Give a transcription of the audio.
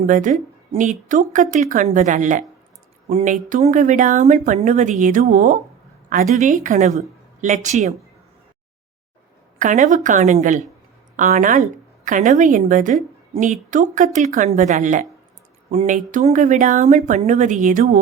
என்பது நீ தூக்கத்தில் காண்பது அல்ல. உன்னை தூங்க விடாமல் பண்ணுவது எதுவோ அதுவே கனவு, லட்சியம். கனவு காணுங்கள். ஆனால் கனவு என்பது நீ தூக்கத்தில் காண்பது அல்ல. உன்னை தூங்க விடாமல் பண்ணுவது எதுவோ.